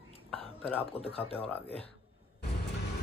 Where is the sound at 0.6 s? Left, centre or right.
Centre.